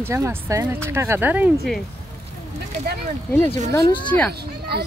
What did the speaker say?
اینجا مستاینه چقدر قدر اینجا. اینه جبلانش چیه؟